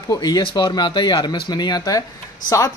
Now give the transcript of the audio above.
आपको AES power में आता है, ये RMS में नहीं आता है। साथ।